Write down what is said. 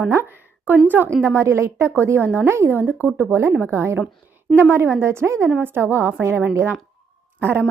கொஞ்சம் இந்த மாதிரி லைட்டாக கொதி வந்தோன்னே இது வந்து கூட்டு போல் நமக்கு ஆயிரும். இந்த மாதிரி வந்துச்சுன்னா இதை நம்ம ஸ்டவ்வை ஆஃப் பண்ணிட வேண்டியதான். அரை.